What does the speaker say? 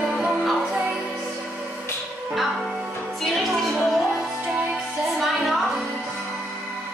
Auf. Ab. Zieh richtig hoch. Zwei noch.